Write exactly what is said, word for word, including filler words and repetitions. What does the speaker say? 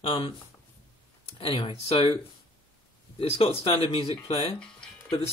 Um, anyway, so it's got a standard music player, but the